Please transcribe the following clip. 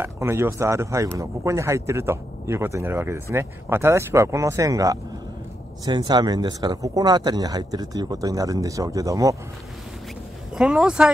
この EOS R5 のここに入ってるということになるわけですね。まあ、正しくはこの線がセンサー面ですから、ここの辺りに入ってるということになるんでしょうけども、このサイ